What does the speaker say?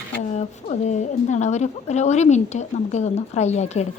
അത് എന്താണ് ഒരു മിനിറ്റ് നമുക്കിതൊന്ന് ഫ്രൈ ആക്കി എടുക്കണം.